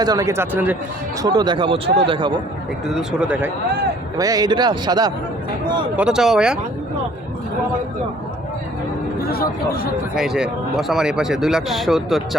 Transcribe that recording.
অনেকে চাচ্ছিলেন যে ছোট দেখাবো, ছোট দেখাবো, একটু যদি ছোট দেখাই। ভাইয়া এই দুটা সাদা কত চাওয়া ভাইয়া? এই যে বস আমার এই পাশে 2,70,000।